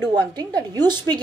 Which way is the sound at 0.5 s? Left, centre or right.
Centre.